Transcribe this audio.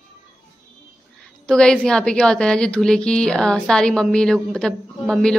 तो गाइज़ यहाँ पे क्या होता है ना, जो दूल्हे की सारी मम्मी लोग, मतलब मम्मी।